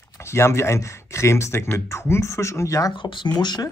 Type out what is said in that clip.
Hier haben wir einen Cremesnack mit Thunfisch und Jakobsmuschel.